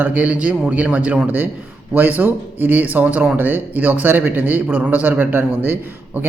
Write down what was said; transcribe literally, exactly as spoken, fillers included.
KG నుంచి మూడు కేజీల మధ్యలో ఉంటుంది. వయసు ఇది సంవత్సరం ఉంటుంది. ఇది ఒకసారి పెట్టింది, ఇప్పుడు రెండోసారి పెట్టడానికి ఉంది. ఓకే.